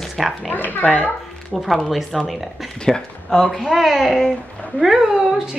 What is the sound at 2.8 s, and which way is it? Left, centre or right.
A woman's voice, centre.